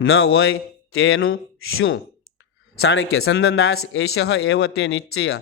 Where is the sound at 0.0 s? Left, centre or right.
Left.